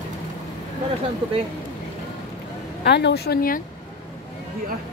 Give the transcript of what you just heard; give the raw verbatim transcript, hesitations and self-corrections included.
Para saan to, be? Ah, lotion yan? Hindi ah.